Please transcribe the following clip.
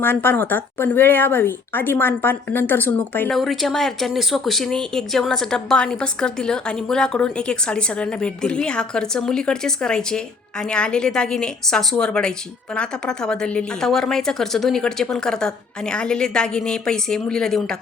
मानपान होतात, पण वेळेअभावी आधी मानपान नंतर सुनमुख पाहिजे. नवरीच्या माहेरच्यांनी स्वखुशीने एक जेवणाचा डब्बा आणि बसकर दिलं आणि मुलाकडून एक एक साडी सगळ्यांना भेट दिली. पूर्वी हा खर्च मुलीकडचेच करायचे आणि आलेले दागिने सासूवर बडायची, पण आता प्रथा बदललेली. आता वरमाईचा खर्च दोन्हीकडचे पण करतात आणि आलेले दागिने पैसे मुलीला देऊन टाकतात.